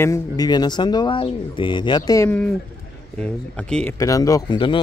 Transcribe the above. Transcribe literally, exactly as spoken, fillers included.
Viviana Sandoval, de, de ATEM, eh, aquí esperando junto a